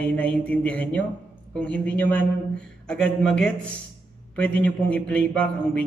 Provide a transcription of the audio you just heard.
Naiintindihan nyo. Kung hindi nyo man agad magets, pwede nyo pong i-playback ang video.